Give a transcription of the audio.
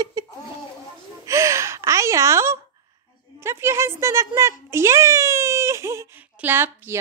Ayaw? Clap your hands na, nak-nak. Yay! Clap your